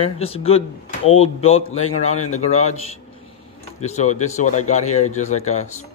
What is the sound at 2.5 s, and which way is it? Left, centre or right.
Speech, left.